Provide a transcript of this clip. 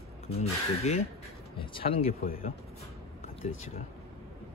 그러면 이쪽이 차는 게 보여요. 카트리지가.